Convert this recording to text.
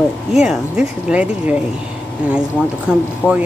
But yeah, this is Lady J, and I just want to come before you.